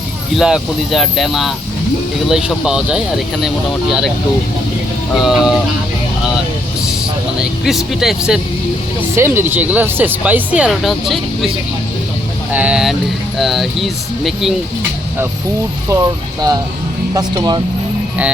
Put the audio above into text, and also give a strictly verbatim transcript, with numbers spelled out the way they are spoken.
গিলা, কলিজা, ডেনা এগুলোই সব পাওয়া যায়। আর এখানে মোটামুটি আর একটু আহ, আহ, মানে ক্রিস্পি টাইপসের সেম জিনিস। এগুলো হচ্ছে স্পাইসি আর ওটা হচ্ছে crispy. And he is making food for the customer.